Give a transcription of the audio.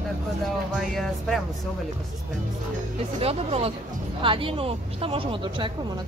Tako da spremamo se, uveliko se spremamo. Jesi li odabrala haljinu? Šta možemo da očekujemo na